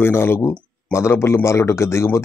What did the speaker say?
24 Madanapalle market యొక్క దిగుమతి.